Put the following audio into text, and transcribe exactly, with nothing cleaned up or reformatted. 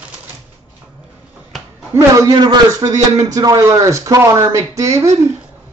Metal Universe for the Edmonton Oilers, Connor McDavid.